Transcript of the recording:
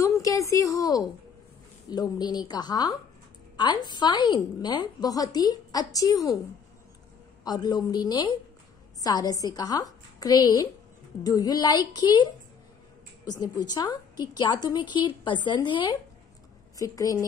तुम कैसी हो? लोमड़ी ने कहा, I am fine, मैं बहुत ही अच्छी हूँ। और लोमड़ी ने सारस से कहा, Crane, do you like kheer? उसने पूछा कि क्या तुम्हें खीर पसंद है? फिर क्रेन ने